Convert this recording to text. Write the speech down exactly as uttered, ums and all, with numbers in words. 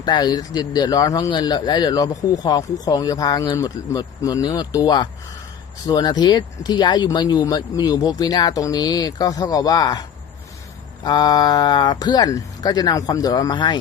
แตกหรือเดือดร้อนเพราะเงินและเดือดร้อนเพราะคู่ครองคู่ครองจะพาเงินหมดหมดหมดเนื้อหมดตัว ส่วนอาทิตย์ที่ย้ายอยู่มาอยู่มามาอยู่ภพวินาศตรงนี้ก็เท่ากับว่า เพื่อนก็จะนำความเดือดร้อนมาให้